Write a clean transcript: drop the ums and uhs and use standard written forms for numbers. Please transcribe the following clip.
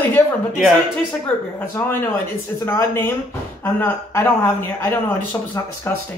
Different, but they say it tastes like root beer. That's all I know. It's an odd name. I don't have any. I don't know. I just hope it's not disgusting.